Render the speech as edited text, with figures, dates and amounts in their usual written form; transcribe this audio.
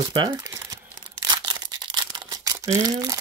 This pack. And